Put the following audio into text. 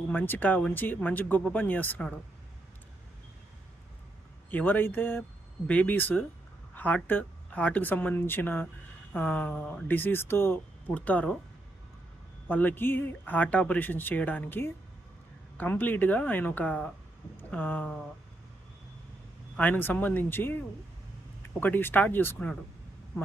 మంచి గొప్ప పని చేస్తున్నాడు. ఎవరైతే బేబీస్ హార్ట్కి సంబంధించిన డిసీజ్తో పుడతారో వాళ్ళకి హార్ట్ ఆపరేషన్ చేయడానికి కంప్లీట్గా ఆయనకు సంబంధించి ఒకటి స్టార్ట్ చేసుకున్నాడు.